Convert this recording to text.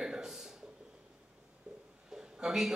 Letters. कभी।